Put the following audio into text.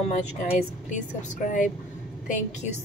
Much, guys. Please subscribe. Thank you.